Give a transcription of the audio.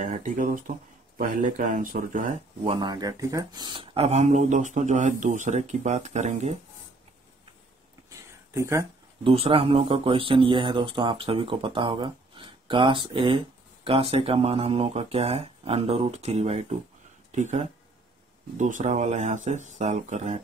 है, ठीक है दोस्तों। पहले का आंसर जो है 1 आ गया, ठीक है। अब हम लोग दोस्तों जो है दूसरे की बात करेंगे, ठीक है। दूसरा हम लोग का क्वेश्चन ये है दोस्तों, आप सभी को पता होगा, कास ए का मान हम लोगों का क्या है, √3/2, ठीक है। दूसरा वाला यहाँ से सॉल्व कर रहे हैं।